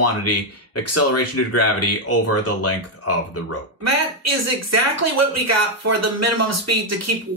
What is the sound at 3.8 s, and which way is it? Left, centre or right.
Speech, right.